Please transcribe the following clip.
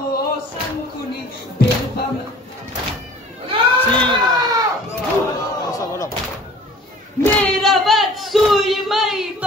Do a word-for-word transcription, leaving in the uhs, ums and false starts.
آسان کنی. بل می‌رود سوی می.